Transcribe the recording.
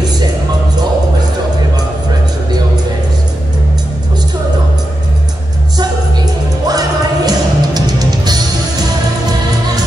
You said Mum's always talking about her friends from the old days. What's going on? Sophie, why am I here?